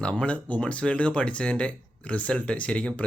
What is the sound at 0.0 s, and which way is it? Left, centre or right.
Speech, left.